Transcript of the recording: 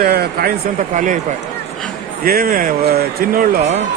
Coins అంతా ఖాళీ అయిపోయాయి. ఏమి చిన్నోళ్ళు.